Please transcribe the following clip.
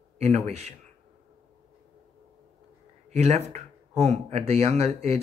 innovation. He left home at the young age